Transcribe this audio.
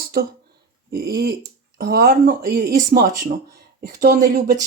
І гарно, і смачно. І хто не любить.